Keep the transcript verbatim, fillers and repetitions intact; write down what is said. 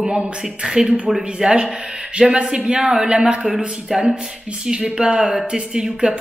Donc c'est très doux pour le visage. J'aime assez bien euh, la marque L'Occitane. Ici, je l'ai pas euh, testé Yuka.